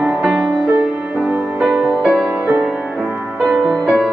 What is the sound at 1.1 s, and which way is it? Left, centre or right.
Music, centre.